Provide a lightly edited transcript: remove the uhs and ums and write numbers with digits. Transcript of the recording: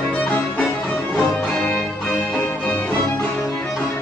(no speech)